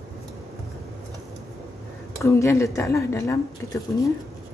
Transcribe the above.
Kemudian letaklah dalam kita punya.